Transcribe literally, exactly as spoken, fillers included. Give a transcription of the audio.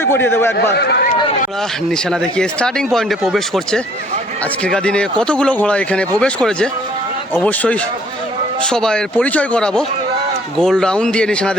করিয়ে দেবো একবার। ঘোড়া নিশানা দেখিয়ে স্টার্টিং পয়েন্টে প্রবেশ করছে। আজকের দিনে কতগুলো ঘোড়া এখানে প্রবেশ করেছে, অবশ্যই সবাইয়ের পরিচয় করাবো। গোল রাউন্ড দিয়ে নিশানা।